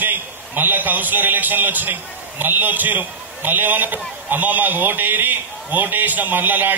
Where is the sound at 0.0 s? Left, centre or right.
Right.